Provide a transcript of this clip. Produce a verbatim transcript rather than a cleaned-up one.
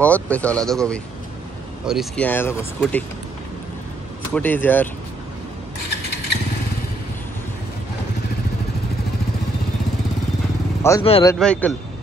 बहुत पैसा वाला देखो भाई। और इसकी आया देखो scooty, scooty is यार। और इसमें रेड व्हीकल।